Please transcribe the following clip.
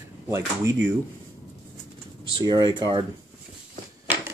Like we do. CRA card.